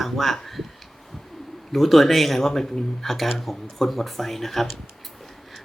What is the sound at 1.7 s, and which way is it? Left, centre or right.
Speech, centre.